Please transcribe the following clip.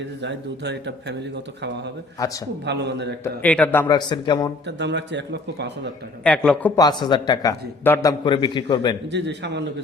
KG যায় দুধ হয়, এটা ফ্যামিলিগত খাওয়া হবে। আচ্ছা, খুব ভালো মানের একটা। এটার দাম রাখছেন কেমন? এটার দাম রাখছে 1,05,000 টাকা। 1,05,000 টাকা। দরদাম করে বিক্রি করবেন? জি জি, সামান্য।